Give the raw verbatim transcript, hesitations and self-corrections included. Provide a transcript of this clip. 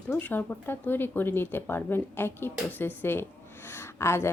শরবতটা তৈরি করে নিতে পারবেন একই প্রসেসে। আজ।